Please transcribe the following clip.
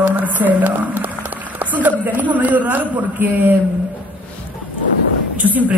Marcelo. Es un capitalismo medio raro porque yo siempre